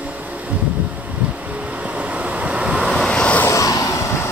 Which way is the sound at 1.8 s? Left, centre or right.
Centre.